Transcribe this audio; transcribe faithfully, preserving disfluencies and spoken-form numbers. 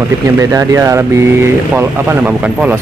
Motifnya beda, dia lebih pol, apa nama, bukan polos.